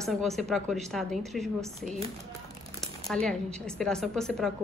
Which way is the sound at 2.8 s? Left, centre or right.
Centre.